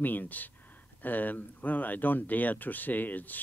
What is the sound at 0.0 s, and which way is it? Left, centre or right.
Speech, left.